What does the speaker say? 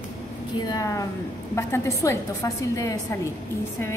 Queda bastante suelto, fácil de salir y se ve.